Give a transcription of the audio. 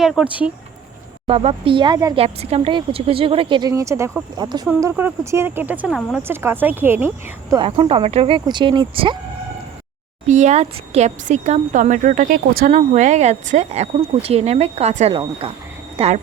করছি। বাবা পেঁয়াজ আর ক্যাপসিকামটাকে কুচি কুচি করে কেটে নিয়েছে। দেখো এত সুন্দর করে কুচিয়ে কেটেছে না, মনে হচ্ছে কাঁচাই খেয়ে নিই। তো এখন টমেটোকে কুচিয়ে নিচ্ছে। পেঁয়াজ, ক্যাপসিকাম, টমেটোটাকে কোচানো হয়ে গেছে, এখন কুচিয়ে নেবে কাঁচা লঙ্কা।